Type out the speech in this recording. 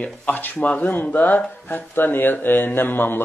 Açmağın da hətta nəmmamlığa.